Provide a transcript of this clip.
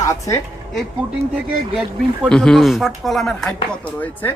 আছে, এই পুটিং থেকে গেট বিম পর্যন্ত শর্ট কলামের হাইট কত রয়েছে?